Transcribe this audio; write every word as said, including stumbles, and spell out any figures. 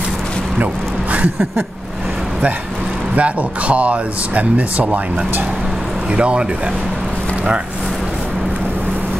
No. that, that'll cause a misalignment. You don't wanna do that. All right.